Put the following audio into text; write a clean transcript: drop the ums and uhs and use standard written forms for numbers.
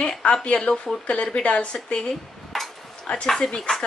आप yellow food colour भी डाल सकते हैं। अच्छे से मिक्स।